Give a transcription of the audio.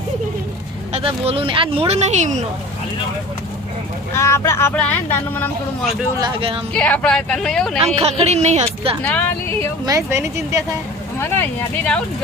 આ તો બોલું નહીં, આજ મૂડ નહીં એમનો. આ આપણા આયા ને તારનું મને આમ થોડું મોઢું એવું લાગે આમ. કે આપણા તને એવું નહીં. આમ ખખડીને નહીં હસતા. ના લી, એવું. મહેશભાઈની ચિંતા થાય. મને અહીંયા આવું.